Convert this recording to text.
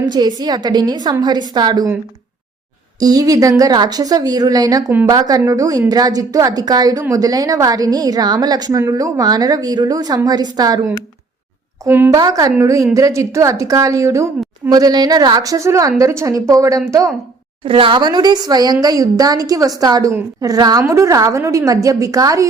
చేసి అతడిని సంహరిస్తాడు. ఈ విధంగా రాక్షస వీరులైన కుంభకర్ణుడు, ఇంద్రజిత్తు, అతికాయుడు మొదలైన వారిని రామలక్ష్మణులు వానర వీరులు సంహరిస్తారు. కుంభకర్ణుడు, ఇంద్రజిత్తు, అతికాయుడు మొదలైన రాక్షసులు అందరూ చనిపోవడంతో రావణుడే స్వయంగా యుద్ధానికి వస్తాడు. రాముడు రావణుడి మధ్య బికారి.